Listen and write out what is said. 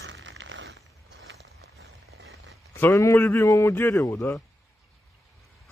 К своему любимому дереву, да?